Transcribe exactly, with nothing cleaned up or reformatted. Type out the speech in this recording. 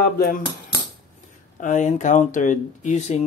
Problem I encountered using